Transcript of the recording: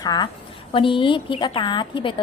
คะ วันนี้ Pick a Card ที่ใบเต